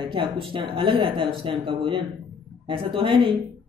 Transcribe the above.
क्या कुछ टाइम अलग रहता है उस टाइम का भोजन? ऐसा तो है नहीं।